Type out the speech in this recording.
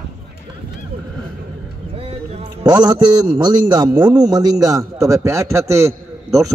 বল হাতে মালিঙ্গা, মনু মালিঙ্গা, তবে ব্যাট হাতে দর্শক।